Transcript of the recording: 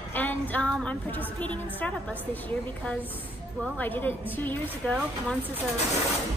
And I'm participating in StartupBus this year because, well, I did it 2 years ago, once as a